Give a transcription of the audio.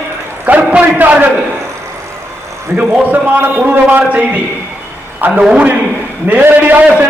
கற்பழித்தார்கள். மிக மோசமான கொடூரமான செய்தி. அந்த ஊரில் நேரடியாக.